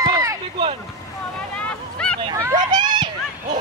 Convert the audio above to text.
Big one.